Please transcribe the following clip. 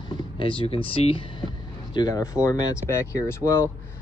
As you can see, we got our floor mats back here as well.